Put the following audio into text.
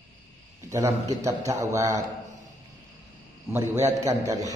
Di dalam kitab Dakwat meriwayatkan dari